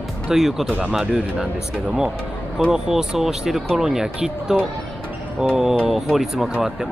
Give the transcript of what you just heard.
ということが、ルールなんですけども、この放送をしている頃にはきっと法律も変わって、